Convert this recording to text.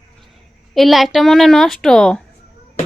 এই লাইটটা মনে নষ্ট।